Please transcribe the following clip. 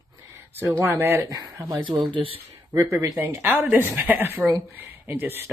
So while I'm at it, I might as well just rip everything out of this bathroom and just start.